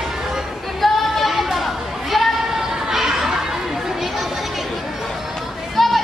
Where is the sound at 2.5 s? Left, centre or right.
Centre.